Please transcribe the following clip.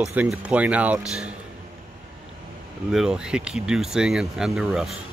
Thing to point out, a little hickey-do thing on the roof.